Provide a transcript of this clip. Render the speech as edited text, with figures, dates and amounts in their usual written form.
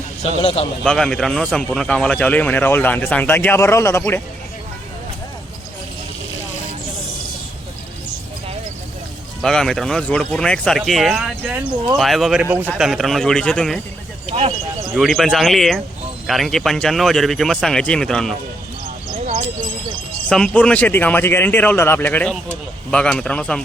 सगळं काम. बघा मित्रांनो, संपूर्ण कामाला चालू आहे म्हणे राहुल दादा ते सांगता. घ्या बरं राहुल दादा पुढे. बघा मित्रांनो, जोड पूर्ण एकसारखी आहे. पाय वगैरे बघू शकता मित्रांनो जोडीचे तुम्ही. जोडी पण चांगली आहे, कारण की 95,000 रुपये किंमत सांगायची आहे मित्रांनो. संपूर्ण शेती कामाची गॅरंटी राहुल दादा आपल्याकडे. संपूर्ण. बघा मित्रांनो.